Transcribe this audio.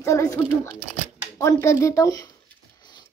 चलो इसको ऑन कर देता हूँ।